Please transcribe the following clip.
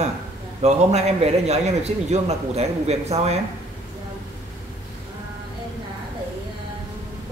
Dạ. Rồi hôm nay em về đây nhờ anh em hiệp sĩ Bình Dương là cụ thể cái vụ việc làm sao em? Dạ. Em đã bị.